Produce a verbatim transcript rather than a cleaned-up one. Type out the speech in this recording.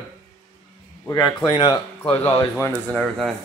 We gotta clean up, close all these windows and everything.